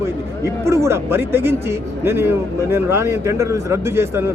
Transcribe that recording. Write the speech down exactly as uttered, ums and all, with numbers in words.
పోయింది. ఇప్పుడు కూడా బరి తెగించి నేను నేను రాని టెండర్ రద్దు చేస్తాను.